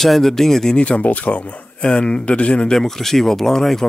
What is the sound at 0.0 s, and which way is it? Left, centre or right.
Speech, centre.